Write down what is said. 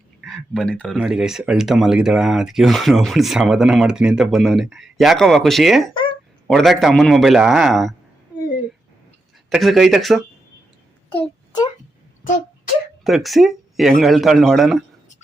ಬನ್ನಿ ತೋರಿಸಿ. ನೋಡಿ ಗೈಸ್, ಅಳ್ತಾ ಮಲಗಿದಾಳ. ಅದಕ್ಕೆ ಹೋಗ್ಬಿಟ್ಟು ಸಮಾಧಾನ ಮಾಡ್ತೀನಿ ಅಂತ ಬಂದವನೆ. ಯಾಕವ್ವ ಖುಷಿ, ಹೊಡೆದಾಕ್ತಾ ಅಮ್ಮನ ಮೊಬೈಲಾ? ತಗ್ಸು, ಕೈ ತಗ್ಸು, ತಗ್ಸಿ. ಹೆಂಗೆ ಅಳ್ತಾಳೆ ನೋಡೋಣ.